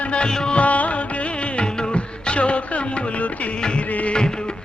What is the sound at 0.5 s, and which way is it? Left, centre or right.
Music, left.